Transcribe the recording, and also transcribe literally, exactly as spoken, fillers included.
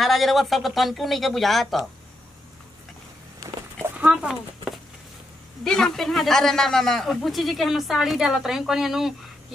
महाराज रउआ सबके तनिको नहीं के बुझात। हाँ पाहु दिन हम पहना दे। अरे ना ना ना। बुच्ची जी के हम साड़ी डालत रही कनी नु।